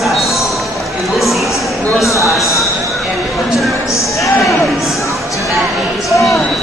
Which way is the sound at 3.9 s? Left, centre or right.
Left.